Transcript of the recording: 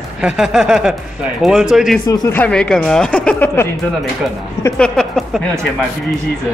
对，我们最近是不是太没梗了？最近真的没梗了，没有钱买 PVC，只能。